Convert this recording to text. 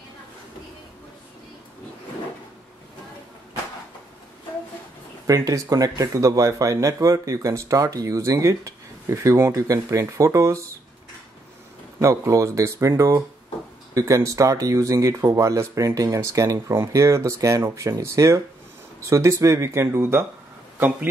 Printer is connected to the Wi-Fi network. You can start using it. If you want, you can print photos. Now close this window. You can start using it for wireless printing and scanning from here. The scan option is here. So this way we can do the complete.